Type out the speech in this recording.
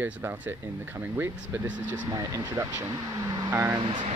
About it in the coming weeks, but this is just my introduction, and